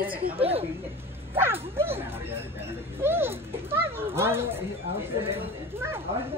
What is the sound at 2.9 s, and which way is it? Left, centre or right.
Children playing, centre.